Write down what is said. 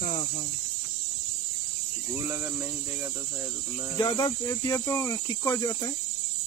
हाँ हाँ। गोल अगर नहीं देगा तो शायद उतना ज्यादा दिया तो किको जाता है।